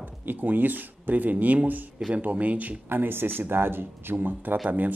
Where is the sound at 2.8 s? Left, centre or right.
Right.